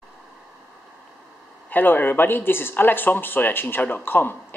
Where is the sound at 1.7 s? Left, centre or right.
Left.